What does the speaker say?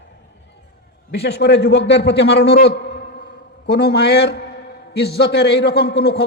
বিশেষ করে যুবকদের প্রতি আমার অনুরোধ, কোনো মায়ের ইজ্জতের এইরকম কোনো খবর।